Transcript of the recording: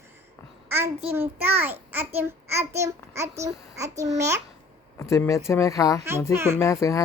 ไอติมต้อยไอติมไอติมไอติมไอติมเม็ด ไอติมเม็ดใช่ไหมคะเหมือนที่คุณแม่ซื้อให้